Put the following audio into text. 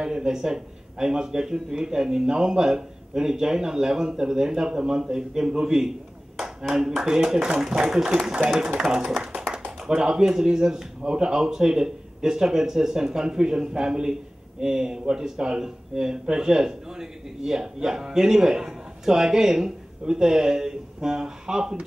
And I said, I must get into it. And in November, when we joined on 11th, at the end of the month, I became Ruby. And we created some 5 to 6 directors also. But obvious reasons, outside disturbances and confusion, family, what is called pressures. No negatives. Yeah. Anyway, so again, with a half